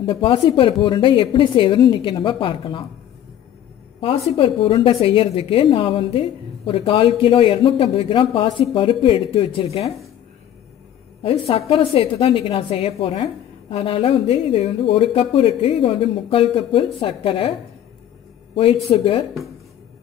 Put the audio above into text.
அந்த பாசிப்பருப்பு உருண்டை எப்படி செய்யறதுன்னு இன்றைக்கி நம்ம பார்க்கலாம். பாசிப்பருப்பு உருண்டை செய்யறதுக்கு நான் வந்து ஒரு 1/4 கிலோ 250 கிராம் பாசிப்பருப்பு எடுத்து வச்சுருக்கேன். அது சர்க்கரை சேர்த்து தான் இன்றைக்கி நான் செய்ய போகிறேன். அதனால் வந்து இது வந்து ஒரு கப்பு இருக்குது. இது வந்து 3/4 கப்பு சர்க்கரை, ஒயிட் சுகர்.